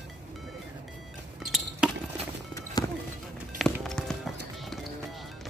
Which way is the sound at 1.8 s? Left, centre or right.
Centre.